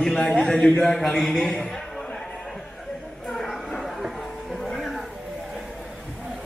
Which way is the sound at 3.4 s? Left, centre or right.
Centre.